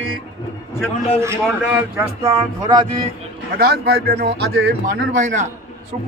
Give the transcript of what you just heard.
જેતપુર, ગોંડલ, જસદણ, ધોરાજી બધા જ ભાઈ બહેનો આજે માંડણભાઈના.